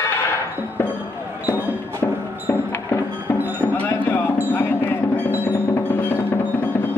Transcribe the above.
まだですよ。上げて。